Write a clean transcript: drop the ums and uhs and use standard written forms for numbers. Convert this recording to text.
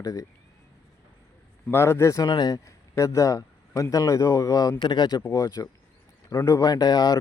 ఇది భారతదేశంలోనే పెద్ద వంతెనలో ఇది ఒక వంతెనగా చెప్పుకోవచ్చు. 2.6.